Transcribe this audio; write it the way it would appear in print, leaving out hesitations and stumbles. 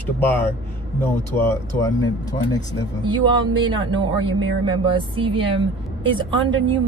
The bar now to our next level. You all may not know, or you may remember, CVM is under new